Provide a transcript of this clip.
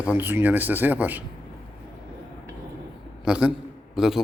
Yapan düzgün yani istese yapar. Bakın bu da.